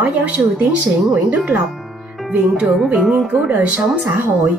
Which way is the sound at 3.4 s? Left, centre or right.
Right.